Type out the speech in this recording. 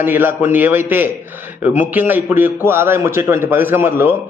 ఇలా కొన్ని ఏవైతే ముఖ్యంగా ఇప్పుడు ఎక్కువ ఆదాయం వచ్చేటువంటి పరిశ్రమల్లో.